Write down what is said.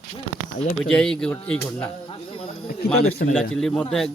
ওই যে এই ঘটনা, মানে চিল্লা চিল্লির মধ্যে।